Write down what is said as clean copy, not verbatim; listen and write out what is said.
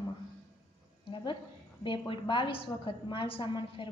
બરાબર? 2.22 વખત માલ સામાન.